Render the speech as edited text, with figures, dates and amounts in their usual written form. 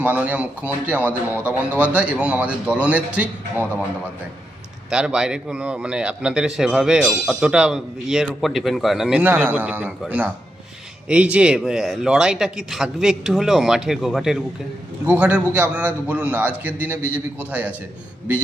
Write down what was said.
মাননীয় মুখ্যমন্ত্রী আমাদের মমতা বন্দ্যোপাধ্যায় এবং আমাদের দলনেত্রী মমতা বন্দ্যোপাধ্যায়। তার বাইরে কোনো মানে আপনাদের সেভাবে অতটা ইয়ের উপর ডিপেন্ড করে না, নেত্রীর উপর ডিপেন্ড করে। না। এই যে লড়াইটা কি থাকবে একটু হলেও মাঠের গোঘাটের বুকে? গোঘাটের বুকে আপনারা বলুন না, আজকের দিনে বিজেপি কোথায় আছে?